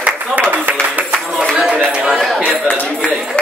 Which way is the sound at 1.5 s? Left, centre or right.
Right.